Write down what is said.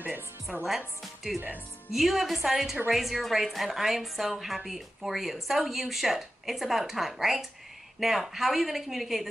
Biz. So let's do this. You have decided to raise your rates and I am so happy for you. So you should. It's about time, right? Now, how are you going to communicate this?